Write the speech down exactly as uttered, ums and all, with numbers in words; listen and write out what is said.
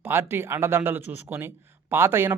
Party అండదండలు చూసుకొని పాత ఇనప.